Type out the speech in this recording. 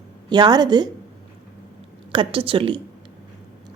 யாரது? கற்றுச்சொல்லி.